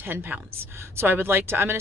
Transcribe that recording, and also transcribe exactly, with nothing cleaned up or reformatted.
ten pounds. So I would like to, I'm gonna